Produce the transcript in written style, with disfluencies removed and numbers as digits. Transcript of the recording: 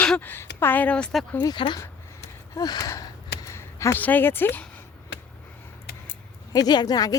পায়ের অবস্থা খুবই খারাপ, হাফসায় গেছি। এই যে একজন আগে।